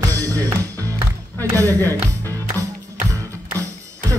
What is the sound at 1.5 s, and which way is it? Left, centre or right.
Speech, left.